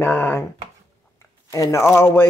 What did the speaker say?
And always.